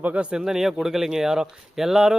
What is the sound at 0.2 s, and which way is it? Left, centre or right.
A man's voice, centre.